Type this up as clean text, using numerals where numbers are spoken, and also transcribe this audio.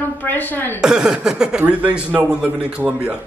Oppression. 3 things to know when living in Colombia.